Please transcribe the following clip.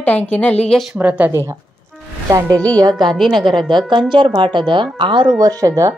ಟ್ಯಾಂಕಿನಲ್ಲಿ ಯಶ್ ಮೃತದೇಹ. ದಾಂಡೇಲಿಯ ಗಾಂಧಿನಗರದ ಕಂಜರ್ಭಾಟದ 6 ವರ್ಷದ.